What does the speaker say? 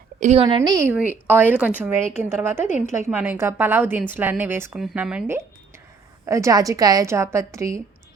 ఇదిగోనండి, ఇవి ఆయిల్ కొంచెం వేడెక్కిన తర్వాత దీంట్లోకి మనం ఇంకా పలావ్ దినుసులు అన్నీ వేసుకుంటున్నామండి. జాజికాయ, జాపత్రి.